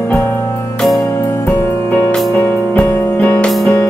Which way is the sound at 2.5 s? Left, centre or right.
Left.